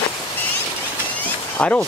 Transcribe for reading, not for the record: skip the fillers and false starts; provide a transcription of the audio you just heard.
I don't